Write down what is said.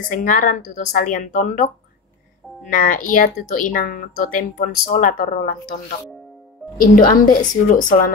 Sengaran tu to salian tondok, na iatu to inang to tempon sola torro lan tondok. Indo' ambe' siulu' sola.